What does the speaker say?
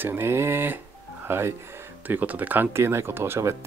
よね。はい。ということで、関係ないことを喋って。